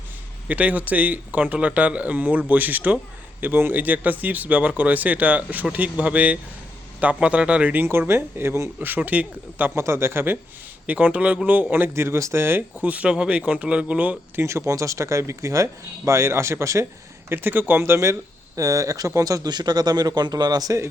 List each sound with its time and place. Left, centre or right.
0.4 s speech: centre; by 8.7 s right
8.8 s speech: right
10.8 s speech: centre
14.4 s speech: right
17.2 s speech: right